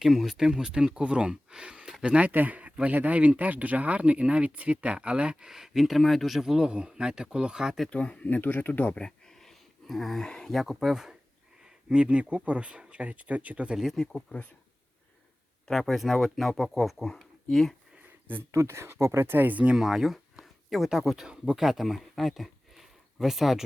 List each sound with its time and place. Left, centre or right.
0.0 s speech: centre
7.9 s speech: centre
8.4 s speech: left; by 13.7 s centre
13.7 s speech: centre
15.6 s speech: centre
18.5 s speech: right
19.7 s speech: centre